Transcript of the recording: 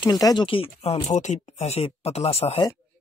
मिलता है जो कि बहुत ही ऐसे पतला सा है।